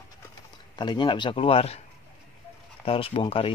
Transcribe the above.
Talinya nggak bisa keluar. Kita harus bongkar.